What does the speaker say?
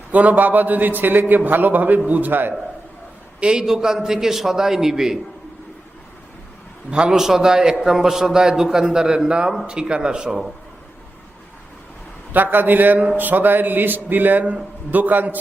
কোনো বাবা যদি ছেলেকে ভালোভাবে বুঝায়, এই দোকান থেকে সদাই নিবে, ভালো সদাই, এক নম্বর সদাই, দোকানদারের নাম ঠিকানা সহ টাকা দিলেন, সদাইয়ের লিস্ট দিলেন, দোকান।